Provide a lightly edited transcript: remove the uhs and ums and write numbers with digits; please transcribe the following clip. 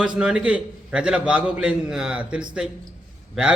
మోసినోనికి ప్రజల బాగోగులు ఏం తెలుస్తాయి? బ్యాగ్.